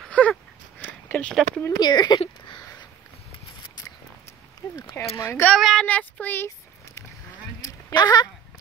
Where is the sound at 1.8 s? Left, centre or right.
Left.